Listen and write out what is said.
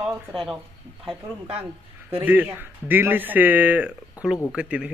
O chwrai rok phai phuru hwnkha ang kwrwi ya. Daily se khulugo khe tini.